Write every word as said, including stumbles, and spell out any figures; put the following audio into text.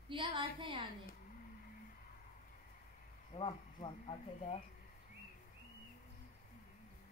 Biraz arka yani. Devam. O zaman arkaya da.